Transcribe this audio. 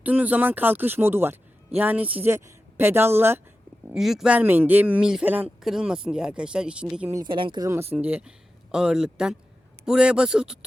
Tuttuğunuz zaman kalkış modu var. Yani size pedalla yük vermeyin diye, mil falan kırılmasın diye arkadaşlar. İçindeki mil falan kırılmasın diye ağırlıktan. Buraya basılı tuttuğunuz